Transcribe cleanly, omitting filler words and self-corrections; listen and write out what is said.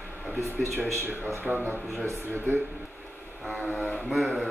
Обеспечивающих охрану окружающей среды. Мы.